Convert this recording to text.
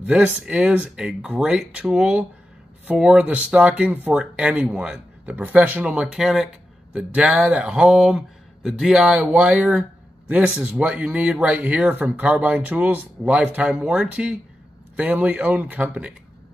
This is a great tool for the stocking for anyone. The professional mechanic, the dad at home, the DIYer. This is what you need right here from Carbyne Tools, lifetime warranty, family-owned company.